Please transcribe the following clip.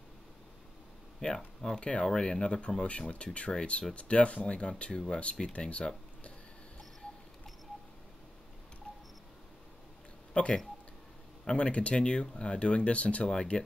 Yeah, okay, already another promotion with 2 trades, so it's definitely going to speed things up. Okay, I'm going to continue doing this until I get